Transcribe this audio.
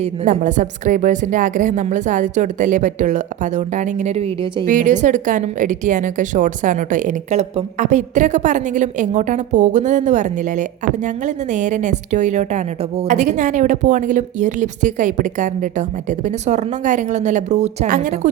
നമ്മളെ സബ്സ്ക്രൈബേഴ്സിന്റെ ആഗ്രഹം നമ്മൾ സാധിച്ചു കൊടുത്തല്ലേ പറ്റുള്ളൂ. അപ്പോൾ അതുകൊണ്ടാണ് ഇങ്ങനെ ഒരു വീഡിയോ ചെയ്യുന്നത്. വീഡിയോസ് എടുക്കാനും എഡിറ്റ് ചെയ്യാനൊക്കെ ഷോർട്സ് ആണ് കേട്ടോ എനിക്കെളുപ്പം. അപ്പോൾ ഇത്രയൊക്കെ പറഞ്ഞെങ്കിലും എങ്ങോട്ടാണ് പോകുന്നതെന്ന് പറഞ്ഞില്ല അല്ലേ. അപ്പോൾ ഞങ്ങൾ ഇന്ന് നേരെ നെസ്റ്റോയിലോട്ടാണ് കേട്ടോ പോകുന്നത്. അധികം ഞാൻ എവിടെ പോവാണെങ്കിലും ഈ ഒരു ലിപ്സ്റ്റിക് കൈപ്പിടിക്കാറുണ്ട് കേട്ടോ. മറ്റേത് പിന്നെ സ്വർണ്ണം കാര്യങ്ങളൊന്നുമല്ല, ബ്രൂച്ചാണ്. അങ്ങനെ.